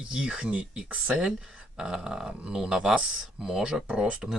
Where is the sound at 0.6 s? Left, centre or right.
Right.